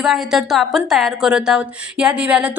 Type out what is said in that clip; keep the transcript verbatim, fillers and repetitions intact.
आहे तर तो आपण तयार करत आहोत. या दिव्याला.